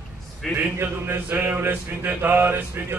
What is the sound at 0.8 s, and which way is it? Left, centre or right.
Mantra, right.